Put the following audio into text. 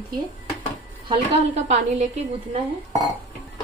देखिए हल्का हल्का पानी लेके गूंथना है।